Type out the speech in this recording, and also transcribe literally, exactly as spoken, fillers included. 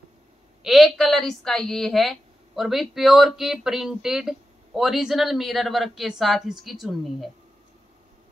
एक कलर इसका ये है। और भाई प्योर की printed original mirror work के साथ इसकी चुन्नी है।